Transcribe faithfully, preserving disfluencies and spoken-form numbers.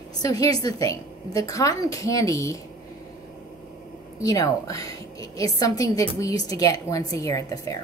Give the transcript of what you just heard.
So here's the thing. The cotton candy, you know, is something that we used to get once a year at the fair.